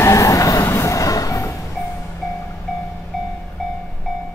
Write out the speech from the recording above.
(no speech)